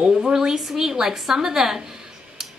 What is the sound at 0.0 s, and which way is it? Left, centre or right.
A woman's voice, right.